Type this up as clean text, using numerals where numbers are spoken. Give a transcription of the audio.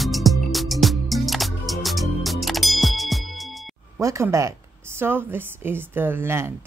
Welcome back. So this is the land.